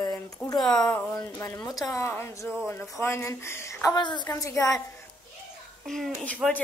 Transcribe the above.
Bruder und meine Mutter und so und eine Freundin. Aber es ist ganz egal. Ich wollte